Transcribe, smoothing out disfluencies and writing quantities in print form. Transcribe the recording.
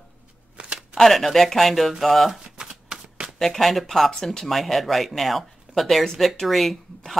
I don't know, that kind of pops into my head right now. But there's Victory.